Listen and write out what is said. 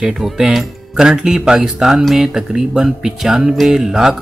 होते हैं। करंटली पाकिस्तान में तकरीबन 95 लाख।